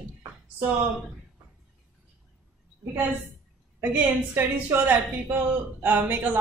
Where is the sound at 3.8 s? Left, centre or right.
Right.